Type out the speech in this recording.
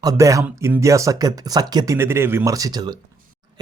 അദ്ദേഹം ഇന്ത്യ സഖ്യത്തിനെതിരെ വിമർശിച്ചത്.